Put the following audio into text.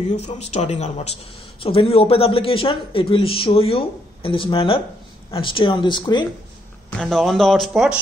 You from starting onwards. So when we open the application, it will show you in this manner and stay on the screen and on the hotspot.